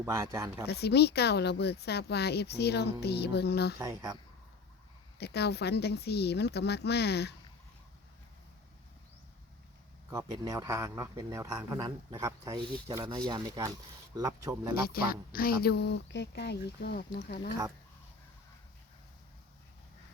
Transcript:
บาอาจารย์ครับ ก็สิมีเก่าเราเบิกทราบว่า FC ลองตีเบิ่งเนาะ ใช่ครับ แต่เก่าฝันจังสี่มันก็มักมา ก็เป็นแนวทางเนาะเป็นแนวทางเท่านั้นนะครับ ใช้วิจารณญาณในการรับชมและ เดี๋ยวจะ รับฟังนะ ให้ ครับ ดูใกล้ๆอีกรอบเนาะคะเนาะ ครับ